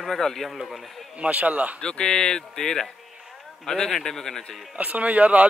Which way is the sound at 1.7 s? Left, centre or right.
Centre.